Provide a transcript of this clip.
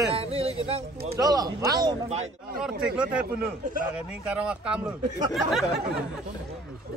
Cholo, mau. Kor chek lo the punu. Lake ning karong akam lo.